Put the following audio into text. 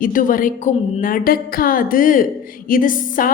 இதுவரைக்கும் நடக்காது, இது.